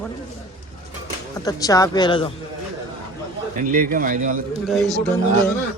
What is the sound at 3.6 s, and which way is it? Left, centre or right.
A man's voice, right.